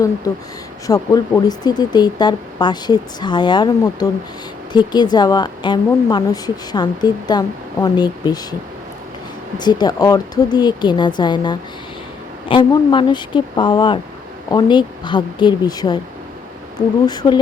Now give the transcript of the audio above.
পর্যন্ত সকল পরিস্থিতিতেই তার পাশে ছায়ার মতন থেকে যাওয়া এমন মানসিক শান্তির দাম অনেক বেশি, যেটা অর্থ দিয়ে কেনা যায় না। এমন মানুষকে পাওয়ার অনেক ভাগ্যের বিষয়। পুরুষ হলে।